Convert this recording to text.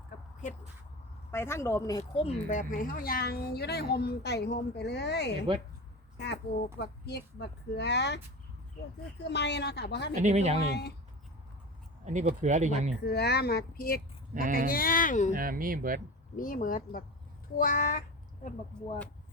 กับเฮ็ดไปทางโดมนี่ให้คุ้มแบบให้เฮายางอยู่ในห่มใต้ห่มไปเลย ไอ้เบิด ค่ะปลูกบักพริกบักเขือคือไม้เนาะค่ะบ่ทัน อันนี้ไม่หยังนี่ อันนี้บะเขือหรือยังนี่ บักเขือหมักพริกผักกะแยง มีเบิด มีเหมือดบักทั่วต้นบักบัว